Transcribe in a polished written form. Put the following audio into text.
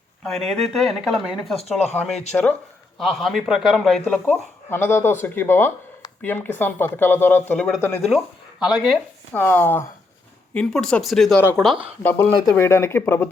ఆయన ఏదైతే ఎన్నికల మేనిఫెస్టోలో హామీ ఇచ్చారో ఆ హామీ ప్రకారం రైతులకు అన్నదాత సుఖీభవ, పిఎం కిసాన్ పథకాల ద్వారా తొలి విడత నిధులు, అలాగే ఇన్పుట్ సబ్సిడీ ద్వారా కూడా డబ్బులను అయితే వేయడానికి ప్రభుత్వం.